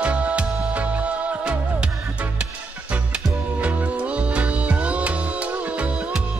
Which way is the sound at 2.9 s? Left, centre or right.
Centre.